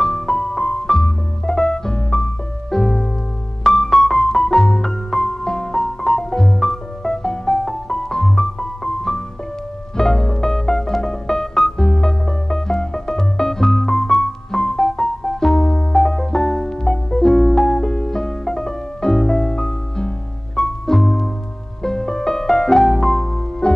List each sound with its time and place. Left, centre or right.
0.0 s piano: centre
2.7 s music: centre